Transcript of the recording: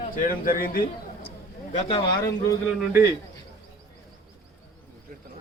చేయడం జరిగింది. గత వారం రోజుల నుండి.